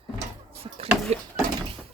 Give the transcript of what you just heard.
Закрию.